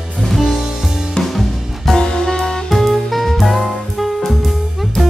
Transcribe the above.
(no speech)